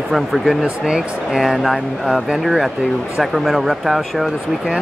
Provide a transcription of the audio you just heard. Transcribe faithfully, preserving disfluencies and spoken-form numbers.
From For Goodness Snakes, and I'm a vendor at the Sacramento Reptile Show this weekend.